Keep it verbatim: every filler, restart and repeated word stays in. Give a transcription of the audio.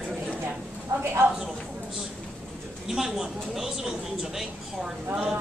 Yeah. Okay, oh. Little homes. You might wonder, those little homes, are they part of